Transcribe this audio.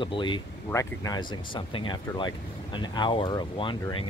Recognizing something after like an hour of wandering.